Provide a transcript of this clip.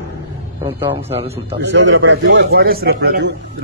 Pronto vamos a dar resultados. Del operativo de Juárez, el operativo.